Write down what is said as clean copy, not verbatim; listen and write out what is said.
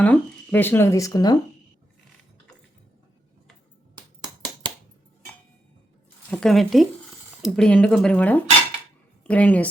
మనం బేషన్లోకి తీసుకుందాం. పక్కన పెట్టి ఇప్పుడు ఎండు కొబ్బరి కూడా గ్రైండ్ చేసుకుందాం.